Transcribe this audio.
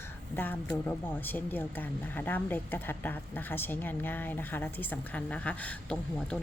ด้ามโรลเลอร์บอลเช่นเดียวกันนะคะ ด้ามเล็กกระทัดรัดนะคะ ใช้งานง่ายนะคะ และที่สำคัญนะคะ ตรงหัวตรง